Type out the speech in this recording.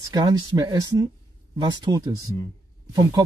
Gar nichts mehr essen, was tot ist. Vom Kopf.